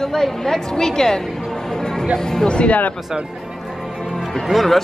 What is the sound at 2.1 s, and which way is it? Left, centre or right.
Speech, centre.